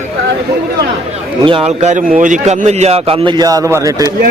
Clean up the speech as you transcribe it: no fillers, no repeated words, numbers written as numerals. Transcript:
ഇനി ആൾക്കാർ മോരിക്കന്നില്ല കന്നില്ല എന്ന് പറഞ്ഞിട്ട്.